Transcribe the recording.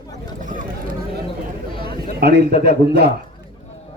Anil Tatya Gunja.